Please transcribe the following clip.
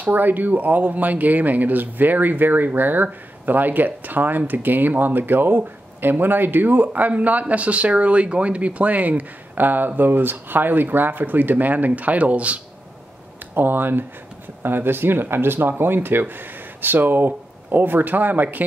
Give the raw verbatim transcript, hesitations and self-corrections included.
Where I do all of my gaming. It is very, very rare that I get time to game on the go. And when I do, I'm not necessarily going to be playing uh, those highly graphically demanding titles on uh, this unit. I'm just not going to. So over time, I came